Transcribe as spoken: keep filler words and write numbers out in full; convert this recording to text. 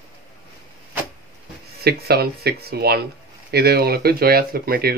Six seven six one. இது உங்களுக்கு Joya silk material.